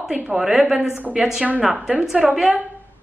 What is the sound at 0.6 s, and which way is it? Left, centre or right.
Speech, right.